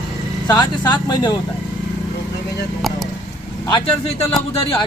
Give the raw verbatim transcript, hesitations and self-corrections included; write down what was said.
सहा ते सात महिने होत आहे. आचारसंहिता लागू झाली.